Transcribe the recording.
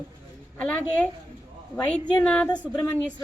అలాగే వైద్యనాథ సుబ్రహ్మణ్యేశ్వర.